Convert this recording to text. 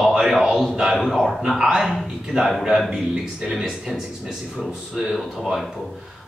Areal der hvor artene er, ikke der hvor det er billigst eller mest hensiktsmessig for oss å ta vare på.